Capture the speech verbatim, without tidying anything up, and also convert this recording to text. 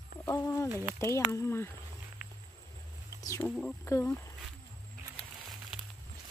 Ô là té ăn mà. Xuống ok.